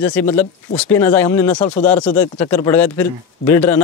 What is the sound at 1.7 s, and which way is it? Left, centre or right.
Speech, left.